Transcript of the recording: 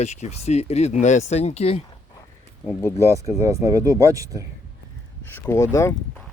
Всі ріднесенькі. От, будь ласка, зараз наведу, бачите? Шкода.